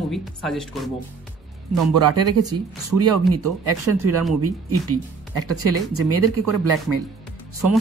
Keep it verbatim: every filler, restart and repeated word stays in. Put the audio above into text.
Movie suggest করব। নম্বর আটে রেখেছি সূর্যা অভিনীত action thriller movie ইটি। একটা ছেলে যে মেয়েদেরকে করে ব্ল্যাকমেল। সমস্ত।